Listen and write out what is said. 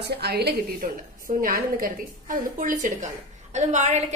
അയില കിട്ടിയിട്ടുണ്ട്. സോ ഞാനിന്ന് കരുതി അതൊന്ന് പൊള്ളിച്ചെടുക്കാന്ന്. അതും വാഴയിലൊക്കെ.